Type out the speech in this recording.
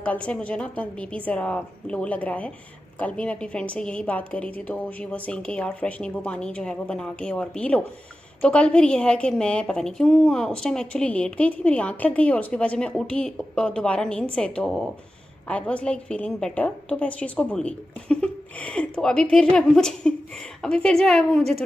कल से मुझे ना अपना बीपी ज़रा लो लग रहा है। कल भी मैं अपनी फ्रेंड से यही बात कर रही थी, तो she was saying कि यार फ्रेश नींबू पानी जो है वो बना के और पी लो। तो कल फिर यह है कि मैं पता नहीं क्यों उस time actually late गई थी, मेरी आँख लग गई और उसके बाद जब मैं उठी दोबारा नींद से तो I was like feeling better, तो मैं इस चीज़ को भूल गई। तो अभी फिर जो है वो मुझे।